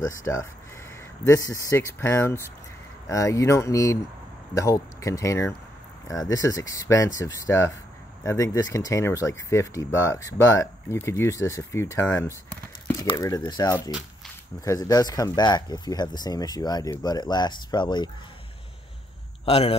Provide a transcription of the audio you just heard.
This stuff. This is 6 pounds. You don't need the whole container. This is expensive stuff. I think this container was like 50 bucks, but you could use this a few times to get rid of this algae, because it does come back if you have the same issue I do, but it lasts probably, I don't know,